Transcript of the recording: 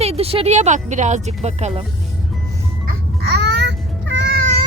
Dışarıya bak birazcık bakalım.